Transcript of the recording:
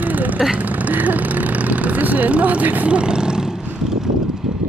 Es ist schön, oder?